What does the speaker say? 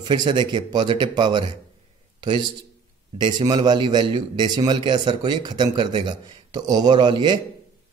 फिर से देखिए पॉजिटिव पावर है तो इस डेसिमल वाली वैल्यू, डेसिमल के असर को ये ख़त्म कर देगा, तो ओवरऑल ये।